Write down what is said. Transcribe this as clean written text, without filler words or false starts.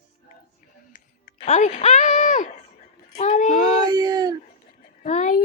Abi, aa! Abi. Hayır. Hayır.